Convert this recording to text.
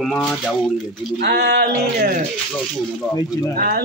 Má dáwọ́ orí rẹ̀ dé lórí. Àmín. Ọlọ́run tó wọ́n bá wà fún lọ́wọ́.